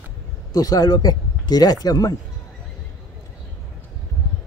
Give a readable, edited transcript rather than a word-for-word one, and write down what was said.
¿Tú sabes lo que es? Tirarse al mar.